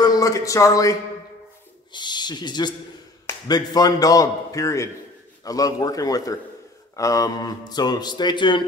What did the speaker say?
Little look at Charlea. She's just a big fun dog, period. I love working with her. So stay tuned.